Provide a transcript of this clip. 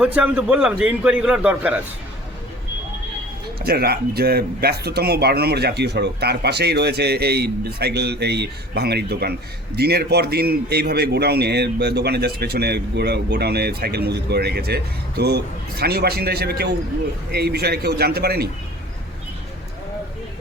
হচ্ছে, আমি তো বললাম যে ইনকোয়ারিগুলোর দরকার আছে। আচ্ছা, যে ব্যস্ততম 12 নম্বর জাতীয় সড়ক, তার পাশেই রয়েছে এই সাইকেল, এই ভাঙাড়ির দোকান। দিনের পর দিন এইভাবে গোডাউনে, দোকানের জাস্ট পেছনে গোডাউনে সাইকেল মজুত করে রেখেছে। তো স্থানীয় বাসিন্দা হিসেবে কেউ এই বিষয়ে কেউ জানতে পারেনি?